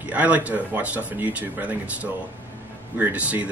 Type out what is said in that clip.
I like to watch stuff on YouTube, but I think it's still weird to see.